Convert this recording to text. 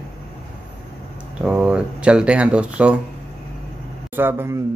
तो चलते हैं दोस्तों। तो अब हम।